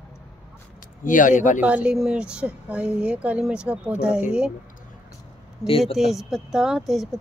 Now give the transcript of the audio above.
ये आ रही है काली मिर्च आई हुई है, काली मिर्च का पौधा है ये। तेज पत्ता। तेज।